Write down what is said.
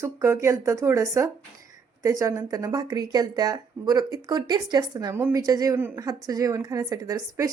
सुक्कं केलं थोडंसं, त्याच्यानंतर ना भाकरी केलत्या. बरं, इतकं टेस्टी असतं ना मम्मीच्या जेवण, हातचं जेवण खाण्यासाठी तर स्पेशल.